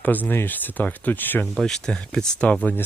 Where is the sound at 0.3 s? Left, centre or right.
Left.